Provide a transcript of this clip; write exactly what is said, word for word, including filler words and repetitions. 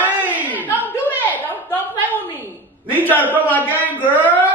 Don't do that. Don't don't play with me. Nigga trying to throw my game, girl.